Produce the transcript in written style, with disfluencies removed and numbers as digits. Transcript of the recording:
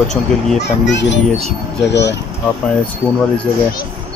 बच्चों के लिए, फैमिली के लिए अच्छी जगह है। आप आए, सुकून वाली जगह है।